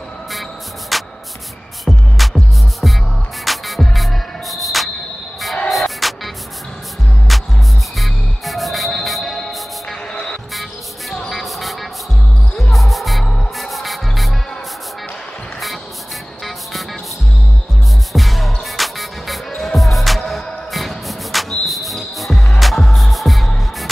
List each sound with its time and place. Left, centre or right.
0.3 s music: centre
10.1 s music: centre
10.5 s music: centre
11.2 s vehicle: centre
12.7 s music: centre
18.1 s music: centre